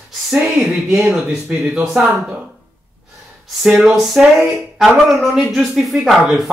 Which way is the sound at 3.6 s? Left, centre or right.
Centre.